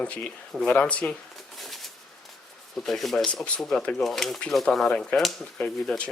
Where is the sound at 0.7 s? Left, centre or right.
Centre.